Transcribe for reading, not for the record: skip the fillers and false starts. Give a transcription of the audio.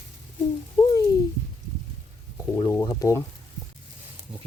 อุ้ย โคโลครับผม